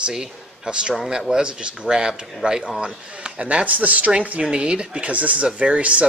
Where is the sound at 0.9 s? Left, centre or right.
Centre.